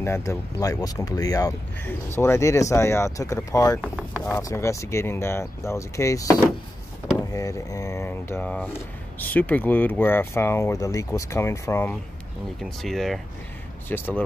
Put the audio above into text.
That the light was completely out. So what I did is I took it apart after investigating that that was the case. Go ahead and super glued where I found where the leak was coming from, and you can see there it's just a little.